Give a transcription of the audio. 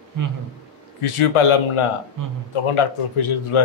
কিছুই পেলাম না। তখন ডাক্তার অফিসে।